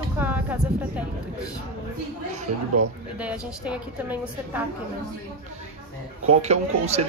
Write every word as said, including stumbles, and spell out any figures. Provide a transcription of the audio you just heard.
Com a Casa Fratelli Tutti. Show de bola. E daí a gente tem aqui também o setup, né? Qual que é um conselho?